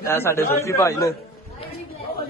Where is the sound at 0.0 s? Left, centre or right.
Centre.